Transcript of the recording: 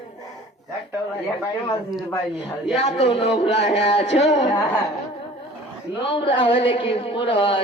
এত নোংরা হয়ে আছো, নোংরা হলে কি পুরো?